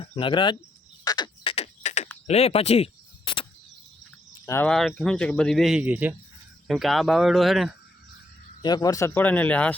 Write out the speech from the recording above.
નાગરાજ લે પછી આ વાળ શું છે કે બધી બેસી ગઈ છે, કેમ કે આ બાવળો છે ને એક વરસાદ પડે ને એટલે.